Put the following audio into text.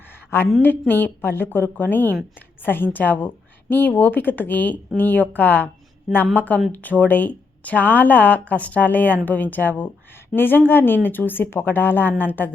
అన్నిటినీ పళ్ళు కొరుక్కొని సహించావు. నీ ఓపికకి నీ యొక్క నమ్మకం జోడై చాలా కష్టాలే అనుభవించావు. నిజంగా నిన్ను చూసి పొగడాలా అన్నంత.